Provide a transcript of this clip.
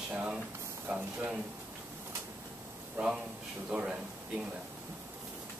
肠杆菌让许多人病了。